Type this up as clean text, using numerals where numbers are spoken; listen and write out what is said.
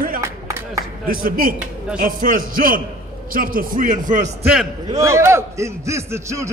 This is the book of 1 John, chapter 3 and verse 10. In this the children